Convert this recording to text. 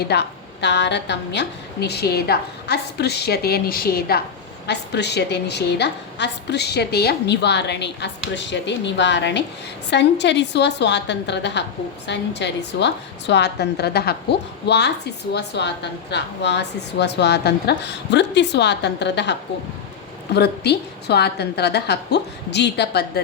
ತಾರತಮ್ಯ ನಿಷೇಧ, ಅಸ್ಪೃಶ್ಯತೆಯ ನಿಷೇಧ, ಅಸ್ಪೃಶ್ಯತೆ ನಿಷೇಧ, ಅಸ್ಪೃಶ್ಯತೆಯ ನಿವಾರಣೆ, ಅಸ್ಪೃಶ್ಯತೆ ನಿವಾರಣೆ, ಸಂಚರಿಸುವ ಸ್ವಾತಂತ್ರ್ಯದ ಹಕ್ಕು, ಸಂಚರಿಸುವ ಸ್ವಾತಂತ್ರ್ಯದ ಹಕ್ಕು, ವಾಸಿಸುವ ಸ್ವಾತಂತ್ರ್ಯ, ವಾಸಿಸುವ ಸ್ವಾತಂತ್ರ್ಯ, ವೃತ್ತಿ ಸ್ವಾತಂತ್ರ್ಯದ ಹಕ್ಕು, ವೃತ್ತಿ ಸ್ವಾತಂತ್ರ್ಯದ ಹಕ್ಕು, ಜೀತ ಪದ್ಧತಿ.